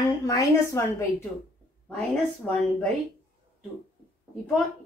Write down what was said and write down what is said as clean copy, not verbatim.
Minus 1 by 2, minus 1 by 2. இப்போ.